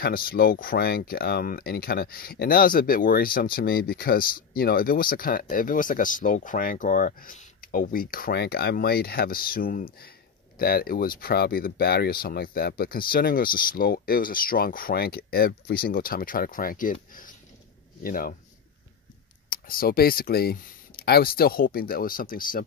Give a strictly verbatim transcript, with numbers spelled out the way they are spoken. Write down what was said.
Kind of slow crank, um, any kind of, and that was a bit worrisome to me because, you know, if it was a kind of, if it was like a slow crank or a weak crank, I might have assumed that it was probably the battery or something like that. But considering it was a slow, it was a strong crank every single time I try to crank it, you know. So basically, I was still hoping that was something simple.